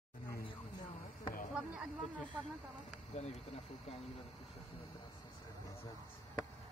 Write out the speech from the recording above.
Hlavně, ať vám neupadne telefon. Žádný vítr nefouká nikde, tak už všechno krásně.